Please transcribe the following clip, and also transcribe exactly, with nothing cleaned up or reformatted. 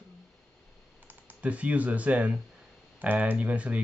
diffuses in and eventually.